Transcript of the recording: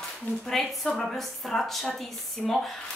Un prezzo proprio stracciatissimo.